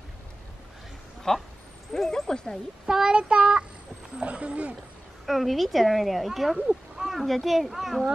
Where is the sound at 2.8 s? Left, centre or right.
Centre.